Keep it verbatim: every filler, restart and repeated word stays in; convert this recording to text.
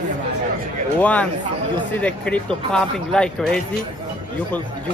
Once you see the crypto pumping like crazy, you could, you.